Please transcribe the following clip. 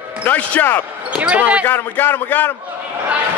Nice job. Come on, we got him, we got him, we got him.